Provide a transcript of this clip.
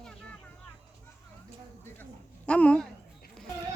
আম্মু।